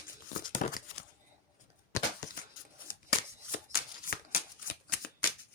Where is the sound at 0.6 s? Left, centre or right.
Left.